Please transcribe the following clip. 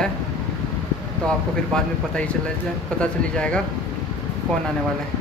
तो आपको फिर बाद में पता चली जाएगा कौन आने वाला है।